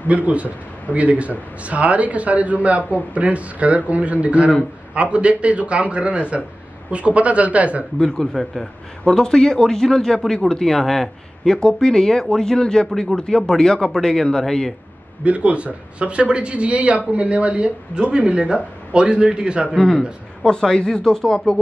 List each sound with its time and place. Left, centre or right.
0.1 s a man's voice: right
8.0 s a man's voice: centre
15.2 s speech: right
20.4 s a man's voice: centre